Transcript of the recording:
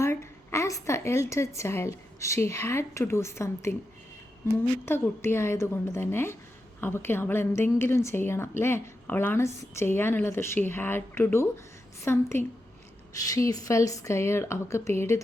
But as the elder child, she had to do something. മൂത്ത കുട്ടിയായതുകൊണ്ട് തന്നെ അവൾ എന്തെങ്കിലും ചെയ്യണം, അല്ലേ? അവളാണ് ചെയ്യാനുള്ളത്. She had to do something. She felt scared. അവൾക്ക് പേടി.